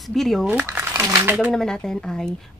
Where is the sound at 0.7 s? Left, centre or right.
Right.